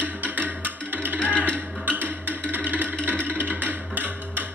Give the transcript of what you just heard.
(no speech)